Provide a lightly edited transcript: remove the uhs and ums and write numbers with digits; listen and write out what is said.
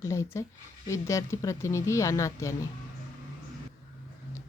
लिहायचं आहे, विद्यार्थी प्रतिनिधी या नात्याने.